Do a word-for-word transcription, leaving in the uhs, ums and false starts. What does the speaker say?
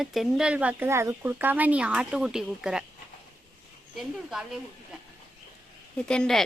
தென்றல் பார்க்குது, அது கொடுக்காம நீ ஆட்டுக்குட்டி கொடுக்குற. தென்றல் காலையிலே கொடுத்துட்டேன். இது தென்றல்.